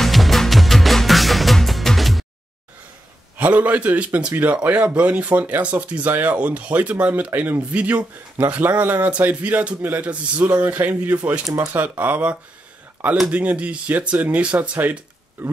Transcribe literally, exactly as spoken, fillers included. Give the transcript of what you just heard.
Hallo Leute, ich bin's wieder, euer Bernie von Airsoft Desire und heute mal mit einem Video nach langer, langer Zeit wieder. Tut mir leid, dass ich so lange kein Video für euch gemacht habe, aber alle Dinge, die ich jetzt in nächster Zeit